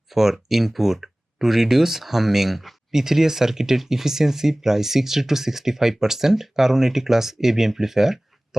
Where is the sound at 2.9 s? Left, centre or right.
Centre.